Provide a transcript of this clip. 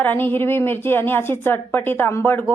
आणि हिरवी मिरची आणि अशी चटपटीत आंबट.